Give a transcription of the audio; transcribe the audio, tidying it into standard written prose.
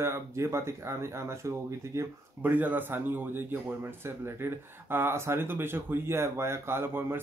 अब ये बातें आना शुरू हो गई थी कि बड़ी ज़्यादा आसानी हो जाएगी अपॉइंटमेंट से रिलेटेड। आसानी तो बेशक हुई है via call appointment.